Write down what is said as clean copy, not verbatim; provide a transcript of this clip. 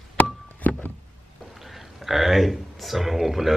Alright, so I'm hoping.